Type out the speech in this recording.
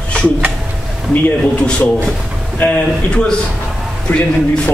Should be able to solve. And it was presented before.